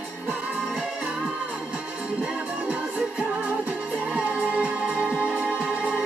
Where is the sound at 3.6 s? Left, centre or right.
Right.